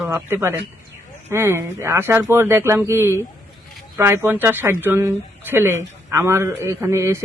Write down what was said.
ভাবতে পারেন। হ্যাঁ, আসার পর দেখলাম কি প্রায় 50-60 জন ছেলে আমার এখানে এসে।